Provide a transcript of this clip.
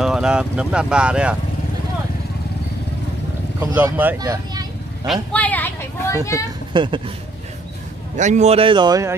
Gọi là nấm đàn bà đây à? Không giống mấy nhỉ? Hả? Anh quay là anh phải mua nhá. Anh mua đây rồi.